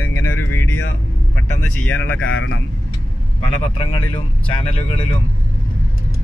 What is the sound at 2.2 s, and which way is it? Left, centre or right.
Speech, left.